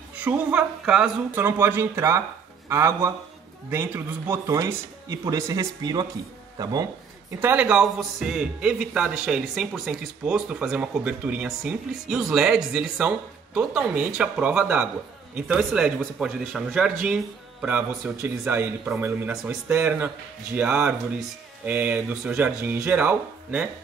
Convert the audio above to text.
Chuva, caso só não pode entrar água dentro dos botões e por esse respiro aqui, tá bom? Então é legal você evitar deixar ele 100% exposto, fazer uma coberturinha simples. E os LEDs, eles são totalmente à prova d'água. Então esse LED você pode deixar no jardim, para você utilizar ele para uma iluminação externa, de árvores, do seu jardim em geral, né?